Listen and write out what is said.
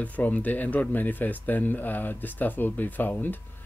From the AndroidManifest, then the stuff will be found.